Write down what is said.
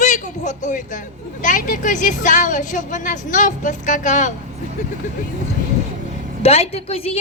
Викуп готуйте. Дайте козі сало, щоб вона знов поскакала. Дайте козі.